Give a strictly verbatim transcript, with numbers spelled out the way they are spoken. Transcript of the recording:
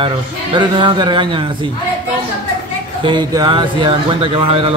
Pero entonces no te regañan así. Que te dan, si te dan cuenta que vas a ver a los